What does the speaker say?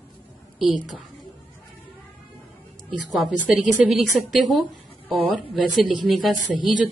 ए का। इसको आप इस तरीके से भी लिख सकते हो और वैसे लिखने का सही जो